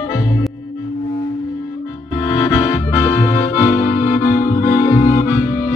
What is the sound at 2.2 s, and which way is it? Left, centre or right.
Accordion, centre.